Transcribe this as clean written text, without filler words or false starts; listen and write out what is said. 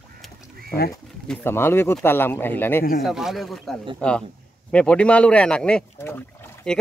නේ? ඉස්ස මාළුවෙකුත් අල්ලන් ඇහිලා නේ. ඉස්ස මාළුවෙකුත් අල්ලලා. ඔව්. මේ පොඩි මාළු රෑනක් නේ. ඒක.